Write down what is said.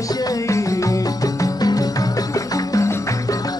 شيء.